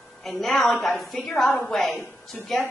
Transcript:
And now I got to figure out a way to get